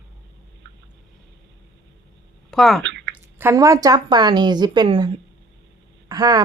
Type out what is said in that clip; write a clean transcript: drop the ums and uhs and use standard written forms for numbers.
พ่อ คันว่าจับปลานี่สิเป็น